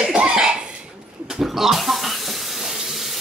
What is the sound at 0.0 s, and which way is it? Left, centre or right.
Cough, centre.